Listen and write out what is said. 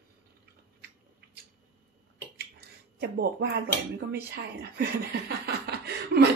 จะบอกว่าอร่อยมันก็ไม่ใช่นะเพื่อน มัน